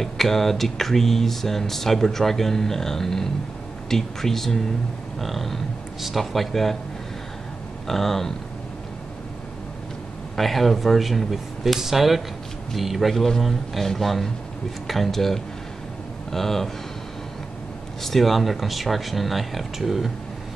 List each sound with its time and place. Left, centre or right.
0.0 s speech: centre
7.8 s speech: centre
10.3 s speech: centre
18.0 s speech: centre